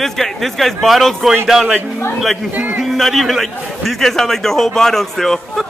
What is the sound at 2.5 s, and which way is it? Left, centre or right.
Speech, right.